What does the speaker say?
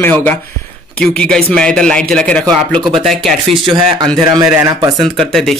में होगा, क्योंकि गाइस मैं इधर लाइट जला के रखा हूँ। आप लोग को पता है कैटफिश जो है अंधेरा में रहना पसंद करता है।